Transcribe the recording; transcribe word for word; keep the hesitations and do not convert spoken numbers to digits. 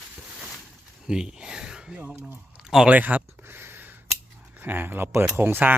นี่ นี่ออกเนาะ ออกเลยครับ อ่า เราเปิดโครงสร้าง